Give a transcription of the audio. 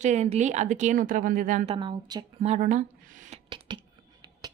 ಇರಲಿ, ಅದಕ್ಕೇನು ಉತ್ತರ ಬಂದಿದೆ ಅಂತ ನಾವು ಚೆಕ್ ಮಾಡೋಣ. Tick tick.